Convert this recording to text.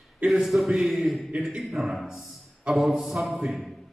It is to be in ignorance about something.